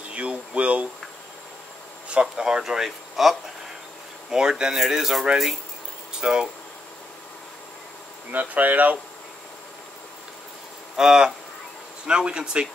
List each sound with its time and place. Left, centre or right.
0.1 s a sound: right
2.0 s speech: right
2.4 s speech: centre
6.2 s speech: centre
8.3 s speech: right
11.0 s speech: centre